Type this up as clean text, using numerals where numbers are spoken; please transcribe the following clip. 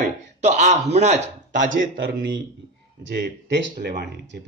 તો આ હમણાં જ તાજેતરની જે ટેસ્ટ લેવાની જે.